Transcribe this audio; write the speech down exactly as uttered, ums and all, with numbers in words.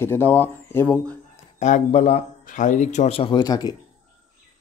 খেতে দেওয়া এবং একবেলা শারীরিক চর্চা হয়ে থাকে।